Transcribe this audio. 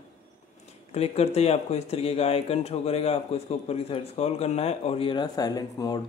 Click करते ही आपको इस तरीके का आइकन शो करेगा। आपको इसको ऊपर की साइड स्क्रॉल करना है और ये रहा साइलेंट मोड।